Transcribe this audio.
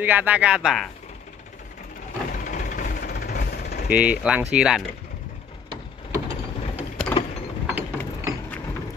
Kata-kata. Ki langsiran.